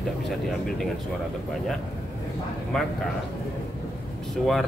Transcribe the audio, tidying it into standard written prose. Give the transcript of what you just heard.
Tidak bisa diambil dengan suara terbanyak, maka suara.